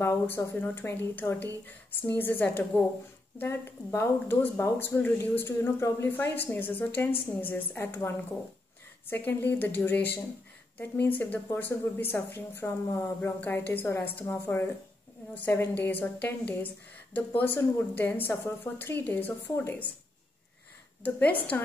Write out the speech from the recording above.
Bouts of 20, 30 sneezes at a go. Those bouts will reduce to probably 5 sneezes or 10 sneezes at one go. Secondly, the duration. That means if the person would be suffering from bronchitis or asthma for 7 days or 10 days, the person would then suffer for 3 days or 4 days. The best time